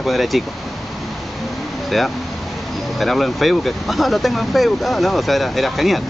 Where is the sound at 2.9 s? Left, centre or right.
Centre.